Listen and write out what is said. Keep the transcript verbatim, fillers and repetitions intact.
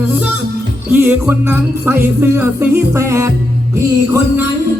พี่คนนั้นใส่เสื้อสีแสด พี่คนนั้น